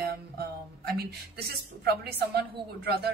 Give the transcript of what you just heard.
I mean, this is probably someone who would rather